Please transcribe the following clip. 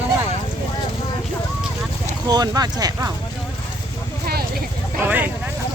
โคลนเปล่าแฉะเปล่า ใช่ โอ้ย